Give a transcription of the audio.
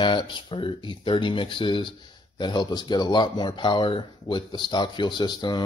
Apps for E30 mixes that help us get a lot more power with the stock fuel system.